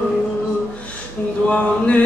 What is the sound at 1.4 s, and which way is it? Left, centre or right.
Mantra, left.